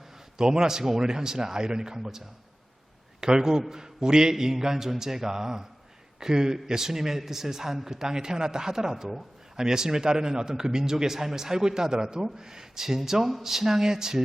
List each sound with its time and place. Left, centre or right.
0.3 s speech: right
3.2 s a man's voice: right